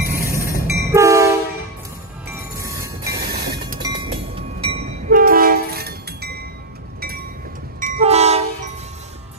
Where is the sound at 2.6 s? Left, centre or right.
Centre.